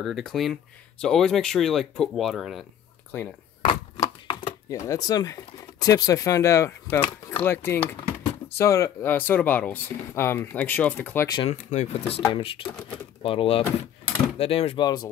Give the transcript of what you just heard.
To clean. So always make sure you like put water in it, clean it. Yeah, that's some tips I found out about collecting soda bottles. I can show off the collection. Let me put this damaged bottle up. That damaged bottle is a